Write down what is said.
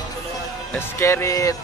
Let's get it.